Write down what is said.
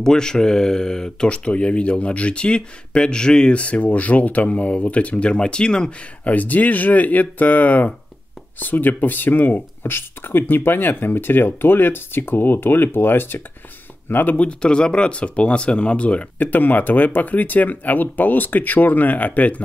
Больше то, что я видел на GT 5G с его желтым вот этим дерматином. А здесь же это, судя по всему, вот какой-то непонятный материал. То ли это стекло, то ли пластик. Надо будет разобраться в полноценном обзоре. Это матовое покрытие, а вот полоска черная опять на